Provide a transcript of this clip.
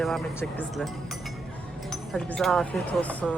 Devam edecek bizle. Hadi bize afiyet olsun.